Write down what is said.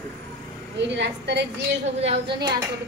ଏଇଠି ରାସ୍ତାରେ ଯିଏ ସବୁ ଯାଉଛନ୍ତି ଆସୁ।